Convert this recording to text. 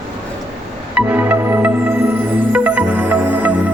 (no speech)